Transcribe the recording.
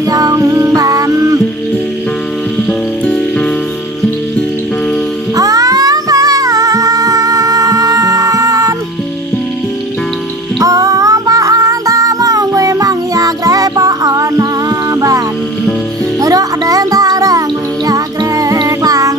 Yŏng ƀan. Ơ ƀan. Ơ ƀan ta mơ̆ng ngui mơ̆ng ia grê pơ ană ƀan. Rŏ đen ta ră ngui ia grê klang.